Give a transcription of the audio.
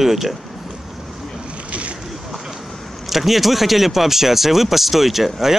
Живете? Так нет, вы хотели пообщаться, и вы постойте, а я